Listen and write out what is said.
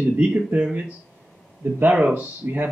In the Beaker period, the barrows, we have